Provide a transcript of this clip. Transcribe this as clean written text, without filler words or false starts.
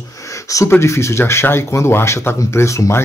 Super difícil de achar e quando acha tá com preço mais